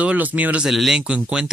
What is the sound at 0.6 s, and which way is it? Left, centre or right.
Speech, centre.